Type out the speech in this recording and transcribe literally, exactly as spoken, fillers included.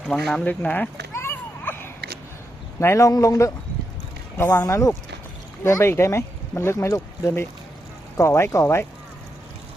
ระวังน้ำลึกนะ ไหนลงลงเด้อ ระวังนะลูก เดินไปอีกได้ไหม มันลึกไหมลูก เดินไป ก่อไว้ก่อไว้